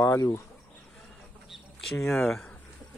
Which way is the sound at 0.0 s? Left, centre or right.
Left.